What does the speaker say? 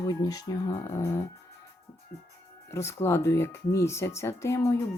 Сьогоднішнього розкладу як місяця темою.